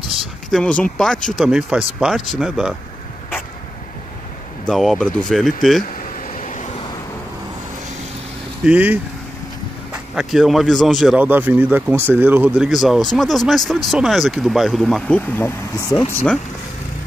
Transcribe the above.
Aqui temos um pátio, também faz parte, né, da obra do VLT. E aqui é uma visão geral da Avenida Conselheiro Rodrigues Alves, uma das mais tradicionais aqui do bairro do Macuco, de Santos, né?